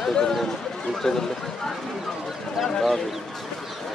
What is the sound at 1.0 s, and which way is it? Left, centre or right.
Speech, centre.